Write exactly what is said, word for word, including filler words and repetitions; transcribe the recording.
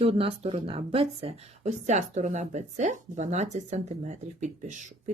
Одна сторона Б С. Ось ця сторона Б С дванадцять сантиметрів підпишу.